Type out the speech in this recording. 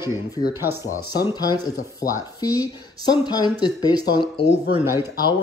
For your Tesla. Sometimes it's a flat fee, sometimes it's based on overnight hours.